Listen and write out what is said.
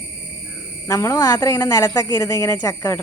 നമ്മൾ മാത്രം ഇങ്ങനെ നിലത്തൊക്കെ ഇരുന്ന് ഇങ്ങനെ ചക്ക.